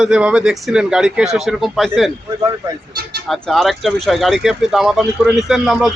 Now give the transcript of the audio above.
যেভাবে দেখছিলেন গাড়িকে এসে সেরকম পাইছেন? ওইভাবে পাইছি। আচ্ছা, আর একটা বিষয়, গাড়িকে আপনি দামাদামি করে নিছেন না আমরা?